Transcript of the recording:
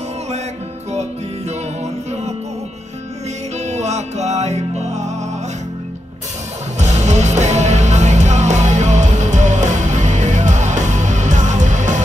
Koti, johon joku minua kaipaa. Muistelen aikaa, jolloin vielä.